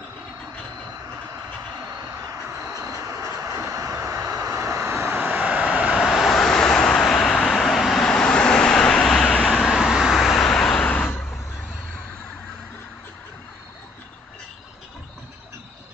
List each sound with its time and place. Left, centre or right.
2.0 s vehicle: right
4.9 s vehicle: right; by 9.5 s centre
9.5 s vehicle: centre
10.9 s vehicle: left